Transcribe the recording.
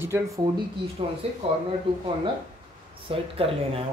Digital 4D keystone से corner to corner set कर लेना है।